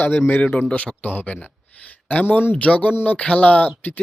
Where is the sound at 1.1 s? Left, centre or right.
Left.